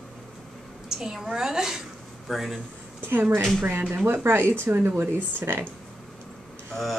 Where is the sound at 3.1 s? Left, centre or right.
Right.